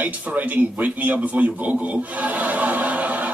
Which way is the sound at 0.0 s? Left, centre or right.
Right.